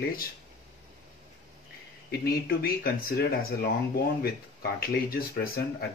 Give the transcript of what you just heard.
It need to be considered as a long bone with cartilages present at